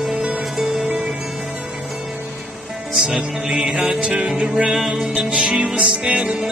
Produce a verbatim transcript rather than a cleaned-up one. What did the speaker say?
Suddenly I turned around and she was standing.